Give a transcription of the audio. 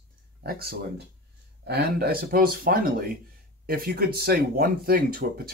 Excellent. And I suppose finally, if you could say one thing to a